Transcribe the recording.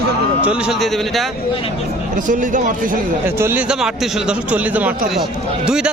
40 হলে দিয়ে দেবেন। এটা? এটা 40 দাম, 38 হলে। 40 দাম, 38 হলে। দর্শক, 40 দাম, 38, দুইটা।